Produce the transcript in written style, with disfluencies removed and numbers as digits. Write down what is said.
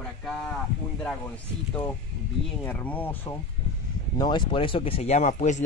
Por acá un dragoncito bien hermoso, ¿no? Es por eso que se llama pues.